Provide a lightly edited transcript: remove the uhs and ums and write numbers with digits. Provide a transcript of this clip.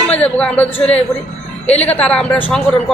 কমে যাবো, আমরা তো সরে পড়ি। এই লেগে তারা আমরা সংগঠন।